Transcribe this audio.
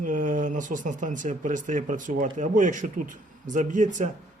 насосна станція перестає працювати, або якщо тут заб'ється.